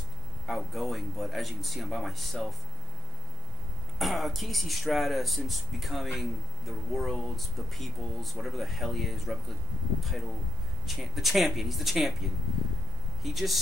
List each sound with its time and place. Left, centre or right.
0.5 s speech: centre
4.0 s speech: centre
13.2 s speech: centre